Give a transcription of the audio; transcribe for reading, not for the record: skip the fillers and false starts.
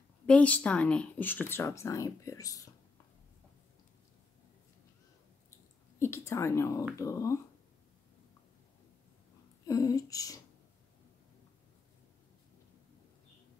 5 tane üçlü trabzan yapıyoruz. 2 tane oldu. 3.